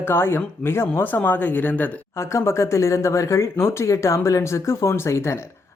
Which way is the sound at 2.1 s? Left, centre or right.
Left.